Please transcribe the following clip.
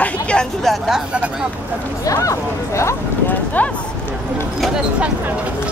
I can't do that. That's not a compliment. Yeah, it does. But it's 10 times.